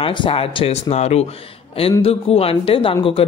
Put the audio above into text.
Max add చేస్తున్నారు. ఎందుకు అంటే దానికి ఒక